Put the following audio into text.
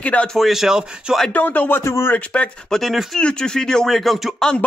It out for yourself. So I don't know what to expect, but in a future video we are going to unbox.